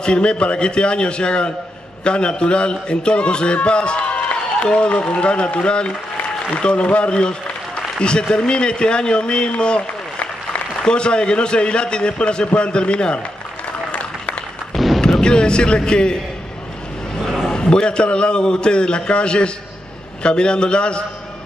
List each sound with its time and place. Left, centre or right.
0.0 s a man's voice: left
15.0 s speech: centre
17.2 s a sound: centre
17.5 s a man's voice: left